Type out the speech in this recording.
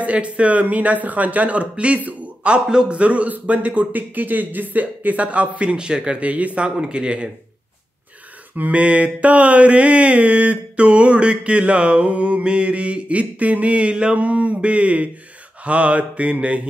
It's me Nasir Khan Chand, और please आप लोग जरूर उस बंदे को टिक कीजिए जिससे के साथ आप फीलिंग शेयर करते हैं। ये सॉन्ग उनके लिए है। मैं तारे तोड़ के लाऊं, मेरी इतने लंबे हाथ नहीं।